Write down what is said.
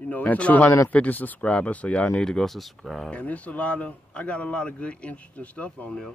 You know, and 250 subscribers, so y'all need to go subscribe. And it's a lot of, I got a lot of good, interesting stuff on there.